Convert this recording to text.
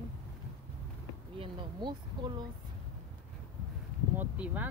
Viendo músculos, motivando.